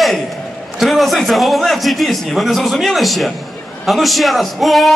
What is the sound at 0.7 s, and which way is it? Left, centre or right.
A man's voice, centre.